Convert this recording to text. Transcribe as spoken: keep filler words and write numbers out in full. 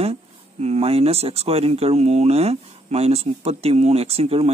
Minus X ஸ்கொயரின் கீழ் மூணு மைனஸ் முப்பத்தி மூணு எக்ஸின் கீழ்.